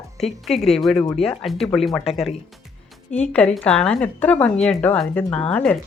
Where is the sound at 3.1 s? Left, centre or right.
Centre.